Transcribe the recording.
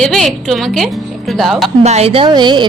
দেবে একটু আমাকে? একটু দাও। By the way,